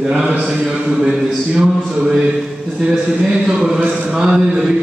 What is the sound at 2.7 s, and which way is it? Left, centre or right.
A man's voice, centre.